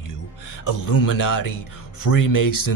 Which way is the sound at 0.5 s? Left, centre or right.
Left.